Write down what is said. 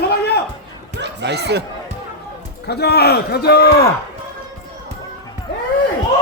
나이스. 가자 가자.